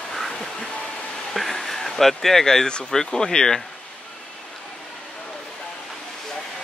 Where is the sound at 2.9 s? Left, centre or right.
Centre.